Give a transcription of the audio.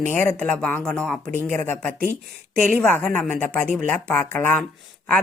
நேரத்தில் வாங்கணும் அப்படிங்கிறத பற்றி தெளிவாக நம்ம இந்த பதிவில் பார்க்கலாம்.